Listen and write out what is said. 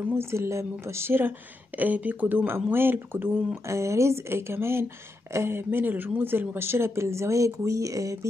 الرموز المبشرة بقدوم أموال، بقدوم رزق، كمان من الرموز المبشرة بالزواج.